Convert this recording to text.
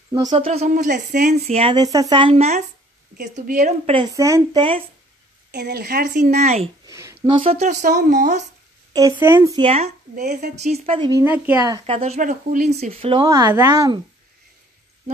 Nosotros somos la esencia de esas almas que estuvieron presentes en el Har Sinai. Nosotros somos esencia de esa chispa divina que a Kadosh Baruj Hu le insufló a Adán.